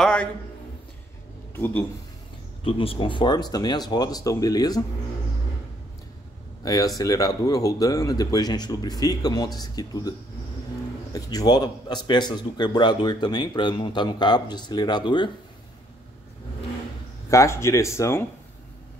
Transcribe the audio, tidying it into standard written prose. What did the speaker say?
Tudo nos conformes também, as rodas estão beleza. Aí acelerador rodando, depois a gente lubrifica, monta isso aqui tudo aqui de volta, as peças do carburador também para montar no cabo de acelerador. Caixa de direção.